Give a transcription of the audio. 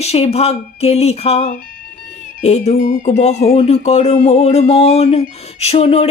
সে ভাগ্যে লিখা। এ দুঃখ বহন কর মোর মন, শোনো।